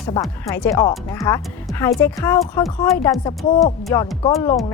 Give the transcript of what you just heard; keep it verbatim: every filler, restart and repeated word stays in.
สะบักหายใจออกนะคะ หายใจเข้าค่อยๆ ดันสะโพกหย่อนก้นลง